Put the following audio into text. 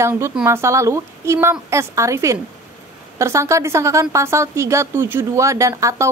Dangdut masa lalu, Imam S. Arifin. Tersangka disangkakan pasal 372 dan atau